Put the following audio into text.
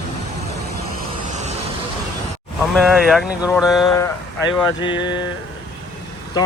અમે યાજ્ઞિક રોડે આવ્યા છીએ.